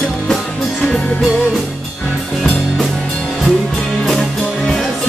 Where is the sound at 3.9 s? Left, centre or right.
Centre.